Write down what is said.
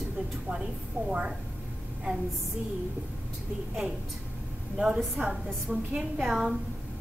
To the 24 and z to the 8. Notice how this one came down.